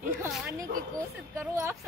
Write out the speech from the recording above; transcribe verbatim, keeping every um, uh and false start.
यहाँ आने की कोशिश करो आप।